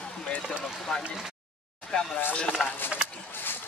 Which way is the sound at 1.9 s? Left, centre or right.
Left.